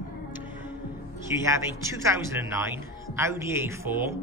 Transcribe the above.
Here you have a 2009 Audi A4.